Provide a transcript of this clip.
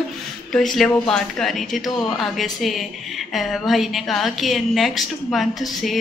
तो इसलिए वो बात कर रही थी। तो आगे से भाई ने कहा कि नेक्स्ट मंथ से।